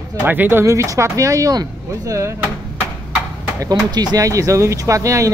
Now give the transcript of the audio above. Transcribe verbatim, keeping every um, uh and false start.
Mas vem dois mil e vinte e quatro, vem aí, homem. Pois é. É como o tiozinho aí diz, dois mil e vinte e quatro vem aí, né?